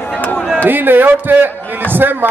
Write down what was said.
Ile yote nilisema.